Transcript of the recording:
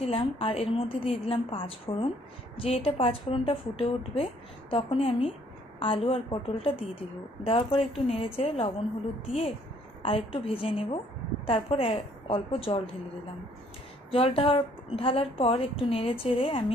দিলাম আর এর মধ্যে দিয়ে দিলাম 5 ফোড়ন। যে এটা 5 ফোড়নটা ফুটে উঠবে তখনই আমি আলু আর পটলটা দিয়ে দিব। দেওয়ার পর একটু নেড়ে চেড়ে লবণ হলুদ দিয়ে আর একটু ভেজে নেব। তারপর অল্প জল ঢেলে দিলাম। জলটা ঢালার পর একটু নেড়ে চেড়ে আমি।